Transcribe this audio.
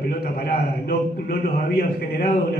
Pelota parada, no nos habían generado una